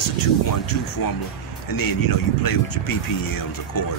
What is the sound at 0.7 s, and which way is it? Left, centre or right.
Speech, left.